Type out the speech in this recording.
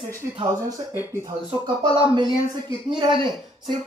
60,000 से 80,000। So couple of million से कितनी रह गई? सिर्फ।